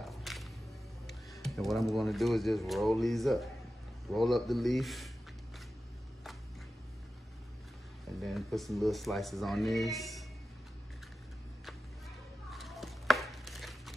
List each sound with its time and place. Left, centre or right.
0.0 s music: centre
1.4 s speech: centre
8.2 s speech: centre
12.4 s a sound: centre